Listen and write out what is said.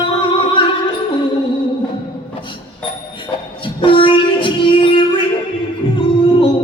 ใช้ชีวิตคู่